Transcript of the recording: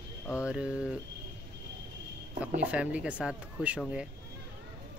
और अपनी फैमिली के साथ खुश होंगे।